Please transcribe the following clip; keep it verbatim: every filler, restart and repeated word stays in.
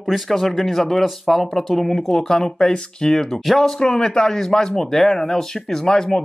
Por isso que as organizadoras falam para todo mundo colocar no pé esquerdo. Já as cronometragens mais modernas, né, os chips mais modernos,